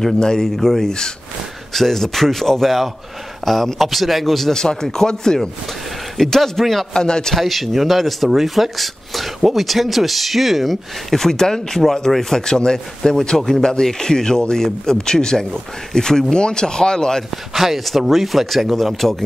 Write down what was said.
180 degrees. So there's the proof of our opposite angles in the cyclic quad theorem. It does bring up a notation. You'll notice the reflex. What we tend to assume, if we don't write the reflex on there, then we're talking about the acute or the obtuse angle. If we want to highlight, hey, it's the reflex angle that I'm talking